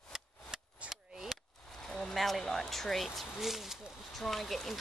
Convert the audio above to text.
tree or mallee-like tree, it's really important to try and get in.